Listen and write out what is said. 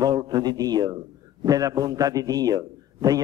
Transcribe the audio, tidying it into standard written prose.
Volto di Dio, della bontà di Dio, degli